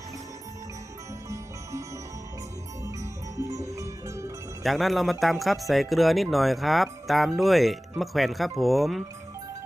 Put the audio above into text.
จากนั้นเรามาตำครับใส่เกลือนิดหน่อยครับ ตามด้วยมะแขวนครับผม